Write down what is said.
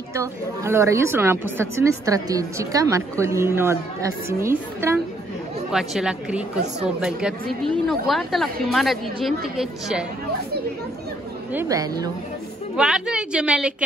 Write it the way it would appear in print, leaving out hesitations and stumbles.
Allora, io sono una postazione strategica, Marcolino a sinistra, qua c'è la Cri col suo bel gazebino, guarda la fiumara di gente che c'è, è bello. Guarda le gemelle che